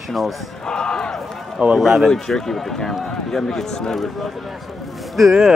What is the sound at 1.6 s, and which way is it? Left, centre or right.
Speech, right.